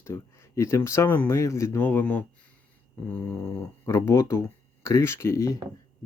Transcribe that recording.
І тим самим ми відновимо роботу кришки і.